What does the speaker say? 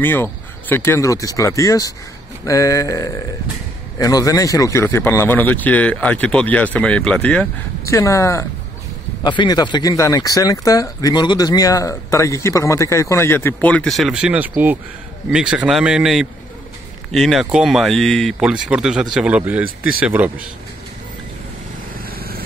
Στο κέντρο της πλατείας, ενώ δεν έχει ολοκληρωθεί, επαναλαμβάνω, εδώ και αρκετό διάστημα η πλατεία, και να αφήνει τα αυτοκίνητα ανεξέλεγκτα, δημιουργώντας μια τραγική πραγματικά εικόνα για την πόλη της Ελευσίνας, που μην ξεχνάμε είναι ακόμα η πολιτιστική πρωτεύουσα της Ευρώπης.